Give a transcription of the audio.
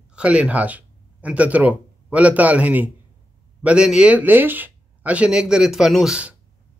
خلي ينحاش، انت تروح ولا تعال هني. بعدين إيه ليش؟ عشان يقدر يدفع نص.